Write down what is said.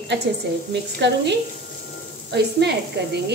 अच्छे से मिक्स करूँगी और इसमें ऐड कर देंगे।